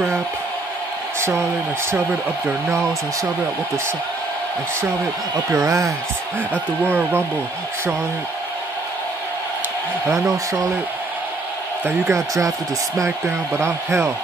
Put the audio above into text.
Crap, Charlotte, and shove it up your nose and shove it up with the and shove it up your ass at the Royal Rumble, Charlotte. And I know, Charlotte, that you got drafted to SmackDown, but hell,